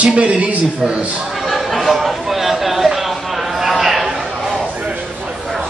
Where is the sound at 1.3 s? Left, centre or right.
Centre.